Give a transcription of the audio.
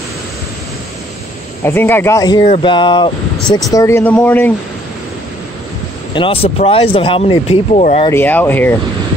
I think I got here about 6:30 in the morning, and I was surprised of how many people were already out here.